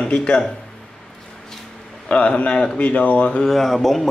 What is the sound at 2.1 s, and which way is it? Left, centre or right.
Speech, left.